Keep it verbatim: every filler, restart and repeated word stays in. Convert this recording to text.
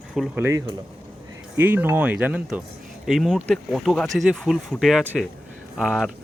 ফুল হলেই হলো। এই নয়, জানেন তো, এই মুহূর্তে কত গাছে যে ফুল ফুটে আছে। আর।